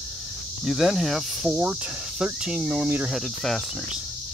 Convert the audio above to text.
You then have four 13 millimeter headed fasteners.